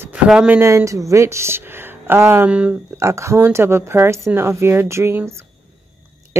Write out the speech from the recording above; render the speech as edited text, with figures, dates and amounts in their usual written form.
Prominent, rich, accountable person of your dreams.